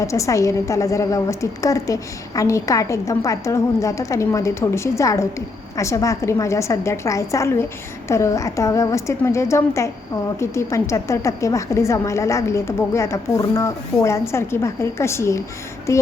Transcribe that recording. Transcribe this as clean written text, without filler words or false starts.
साह्याने त्याला जरा व्यवस्थित करते आणि काठ एकदम पातळ होऊन जातात आणि मध्ये थोडीशी जाड होते. अशा भाकरी माझ्या सध्या ट्राय चालू आहे. तर आता व्यवस्थित म्हणजे जमत आहे, किती 75% भाकरी जमायला लागली आहे. तर बघूया आता पूर्ण पोळ्यांसारखी भाकरी कशी येईल. ती.